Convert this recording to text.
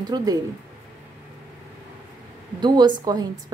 Dele. Duas correntes.